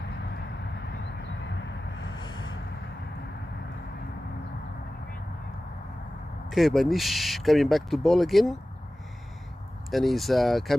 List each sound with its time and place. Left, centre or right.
2.1 s a sound: centre
6.5 s speech: centre
9.8 s speech: centre